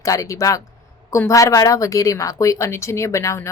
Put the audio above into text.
કારેલીબાગ, કુંભારવાડા વગેરેમાં કોઈ અનિચ્છનીય બનાવ ન.